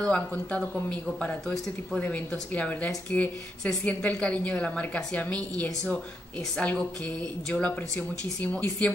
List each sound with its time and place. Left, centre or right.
0.0 s a woman's voice: centre